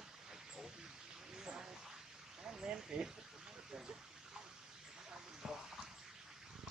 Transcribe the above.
មែនទេ?